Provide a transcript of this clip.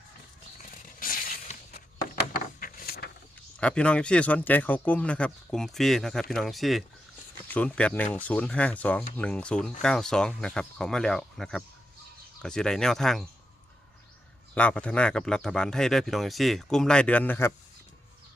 ครับพี่น้อง FC สนใจเขากลุ่มนะครับกลุ่มฟรีนะครับพี่น้อง FC 0810521092นะครับเขามาแล้วนะครับ ก็สิได้แนวทาง ลาวพัฒนากับรัฐบาลไทยเด้อพี่น้อง FC กลุ่มรายเดือนนะครับ